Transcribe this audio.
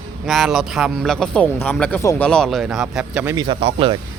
งานเราทำแล้วก็ส่งทำแล้วก็ส่งตลอดเลยนะครับแทบจะไม่มีสต็อกเลย